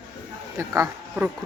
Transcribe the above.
Така.